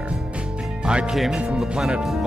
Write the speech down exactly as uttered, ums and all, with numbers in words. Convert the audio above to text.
I came from the planet.